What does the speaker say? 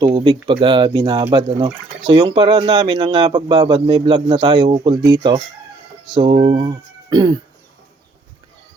Tubig pag binabad, ano. So yung paraan namin ng pagbabad, may vlog na tayo ukol dito. So.